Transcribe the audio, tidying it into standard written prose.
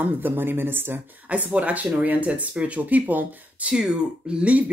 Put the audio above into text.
The Money Minister. I support action-oriented spiritual people to leave